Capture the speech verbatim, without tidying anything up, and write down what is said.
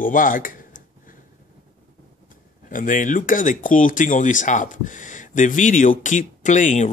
Go back, and then look at the cool thing of this app. The video keep playing.